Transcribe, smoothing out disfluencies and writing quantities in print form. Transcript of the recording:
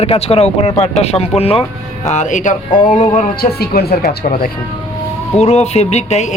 কাজ করা উপরের পার্টটা সম্পূর্ণ, আর এটার অল ওভার হচ্ছে সিকোয়েন্সের কাজ করা। দেখেন পুরো ফেব্রিকটাই।